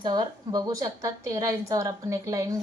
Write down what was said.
इंचावर बघू शकता, 13 इंचावर आपण एक लाईन.